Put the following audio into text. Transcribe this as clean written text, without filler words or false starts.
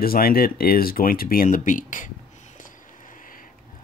Designed it is going to be in the beak.